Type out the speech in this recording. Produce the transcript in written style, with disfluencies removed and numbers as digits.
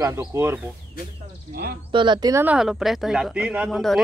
Ando corvo. Pero la tina no se lo presta. La tina ando.